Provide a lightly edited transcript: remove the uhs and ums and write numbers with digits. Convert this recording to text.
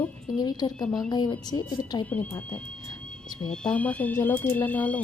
எங்கள் வீட்டில் இருக்க மாங்காயை வச்சு இது ட்ரை பண்ணி பார்த்தேன். ஸ்வேதாமா செஞ்ச அளவுக்கு இல்லைனாலும்.